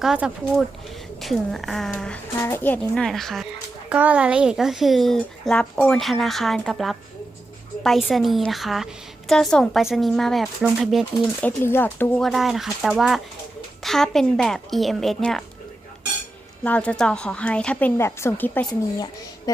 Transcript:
ก็จะพูดถึง รายละเอียดนิดหน่อยนะคะ ก็รายละเอียดก็คือรับโอนธนาคารกับรับ ไปรษณีย์นะคะ จะส่งไปรษณีย์มาแบบลงทะเบียน EMS หรือหยอดตู้ก็ได้นะคะ แต่ว่า ถ้าเป็นแบบ EMS เนี่ย เราจะจองของให้ ถ้าเป็นแบบส่งที่ไปรษณีย์อ่ะ